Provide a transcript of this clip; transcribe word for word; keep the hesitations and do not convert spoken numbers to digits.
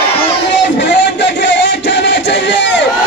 कांग्रेस भवन तक ये आवाज जाना चाहिए।